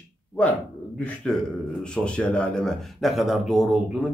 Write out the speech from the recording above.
Var, düştü sosyal aleme. Ne kadar doğru olduğunu